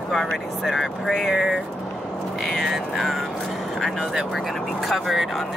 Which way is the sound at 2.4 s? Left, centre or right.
Centre.